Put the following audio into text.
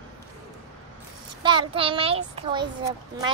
Speltimer toys.